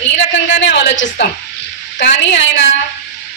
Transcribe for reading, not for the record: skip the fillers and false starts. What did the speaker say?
ఈ రకంగానే ఆలోచిస్తాం. కానీ ఆయన